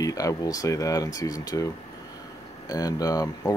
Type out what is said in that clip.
I will say that in Season 2. And